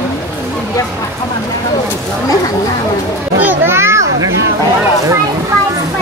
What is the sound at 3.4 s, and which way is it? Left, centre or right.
Children playing, right.